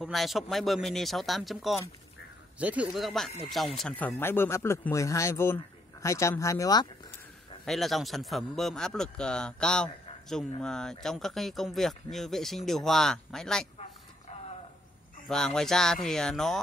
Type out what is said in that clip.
Hôm nay shop máy bơm mini 68.com giới thiệu với các bạn một dòng sản phẩm máy bơm áp lực 12V 220W. Đây là dòng sản phẩm bơm áp lực cao, dùng trong các cái công việc như vệ sinh điều hòa, máy lạnh. Và ngoài ra thì nó